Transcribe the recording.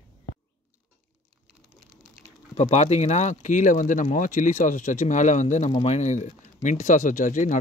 இப்போ பார்த்தீங்கன்னா கீழே வந்து நம்ம சில்லி சாஸ் வச்சாச்சு, மேலே வந்து நம்ம மின்ட் சாஸ் வச்சாச்சு.